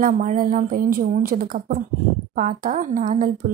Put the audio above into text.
மழைலாம் பெஞ்சு ஊஞ்சதுக்கப்புறம் பார்த்தா நாணல் புல்.